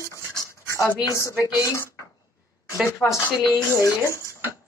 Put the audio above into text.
अभी सुबह के ही ब्रेकफास्ट के लिए ही है ये।